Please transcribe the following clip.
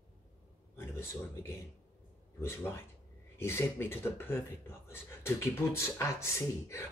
I never saw him again. He was right. He sent me to the perfect office, to Kibbutz at Sea.